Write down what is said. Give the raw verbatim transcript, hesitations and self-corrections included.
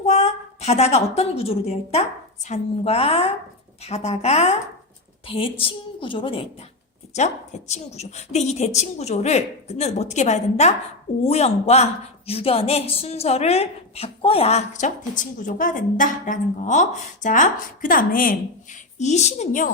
바다가 어떤 구조로 되어 있다? 산과 바다가 대칭 구조로 되어 있다. 됐죠? 대칭 구조. 근데 이 대칭 구조를 는 어떻게 봐야 된다? 오연과 육연의 순서를 바꿔야, 그죠? 대칭 구조가 된다라는 거. 자, 그 다음에 이 시는요.